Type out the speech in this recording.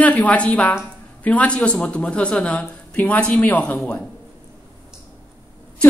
那平滑肌吧，平滑肌有什么独门特色呢？平滑肌没有横纹。就